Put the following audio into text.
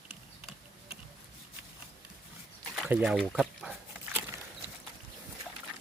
เขย่าครับ